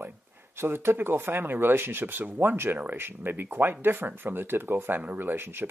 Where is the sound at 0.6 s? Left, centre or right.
Right.